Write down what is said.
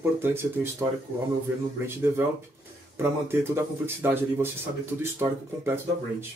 Importante você ter um histórico, ao meu ver, no branch develop, para manter toda a complexidade ali, você saber todo o histórico completo da branch.